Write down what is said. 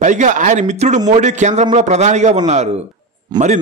పైగా ఆయన మిత్రుడు మోడీ కేంద్రంలో ప్రధానిగా ఉన్నారు. మరి